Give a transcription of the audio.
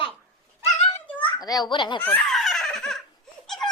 અરે ઉભો રે, લે ફોડ.